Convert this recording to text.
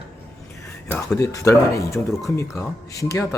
야, 근데 2달 만에 이 정도로 큽니까? 신기하다.